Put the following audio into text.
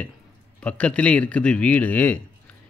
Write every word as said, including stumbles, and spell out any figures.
பக்கத்திலே இருக்குது வீடு.